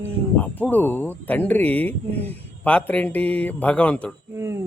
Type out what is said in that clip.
అప్పుడు తండ్రి పాత్ర ఏంటి? భగవంతుడు.